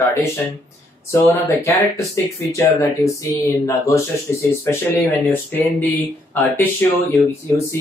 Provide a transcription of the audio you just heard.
Retardation. So one of the characteristic feature that you see in Gaucher's disease, especially when you stain the tissue, you see